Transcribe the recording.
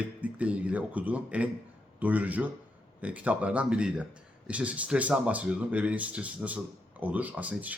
Bebeklikle ilgili okuduğum en doyurucu kitaplardan biriydi. İşte stresten bahsediyordum. Bebeğin stresi nasıl olur? Aslında.